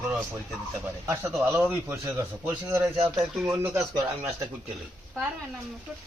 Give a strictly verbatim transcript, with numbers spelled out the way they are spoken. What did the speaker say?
পরীক্ষা দিতে পারে। মাছটা তো ভালোভাবেই পরিষ্কার করছো, পরিষ্কার করেছে। আর তাই তুমি অন্য কাজ করো, আমি মাছটা করতে লই। পারবেন না।